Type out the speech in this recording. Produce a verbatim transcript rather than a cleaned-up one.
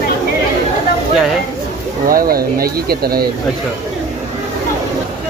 क्या है? वाह वाह, मैगी के तरह है। अच्छा।